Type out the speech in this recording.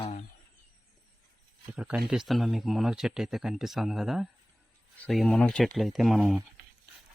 ఇక్కడ కనిపిస్తున్న మీకు మునగ చెట్టు అయితే కనిపిస్తుంది కదా. సో ఈ మునగ చెట్లు అయితే మనం